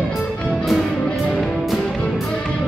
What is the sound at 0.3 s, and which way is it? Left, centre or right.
Music, centre.